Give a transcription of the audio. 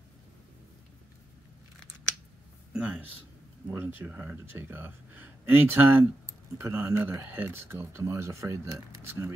Nice. Wasn't too hard to take off. Anytime I put on another head sculpt, I'm always afraid that it's going to be